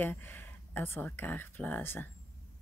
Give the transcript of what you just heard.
Uit elkaar pluizen.